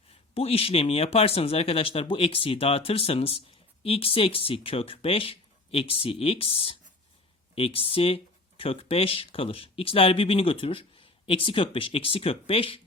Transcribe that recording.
Bu işlemi yaparsanız arkadaşlar, bu eksiği dağıtırsanız x eksi kök 5 eksi x eksi kök 5 kalır. X'ler birbirini götürür. Eksi kök 5 eksi kök 5.